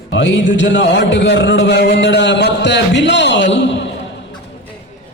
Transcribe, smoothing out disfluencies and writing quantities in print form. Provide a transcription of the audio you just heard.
ಐದು ಜನ ಆಟಗಾರರ ನಡುವೆ ಒಂದೆಡೆ ಮತ್ತೆ ಬಿಲಾಲ್.